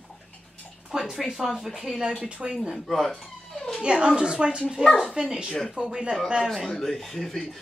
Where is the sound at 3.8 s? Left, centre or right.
Right.